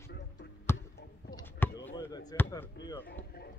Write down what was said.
Bilo bolje da je centar bio.